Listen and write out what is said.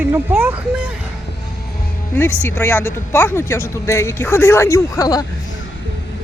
Сильно пахне. Не всі троянди тут пахнуть, я вже тут деякі ходила, нюхала.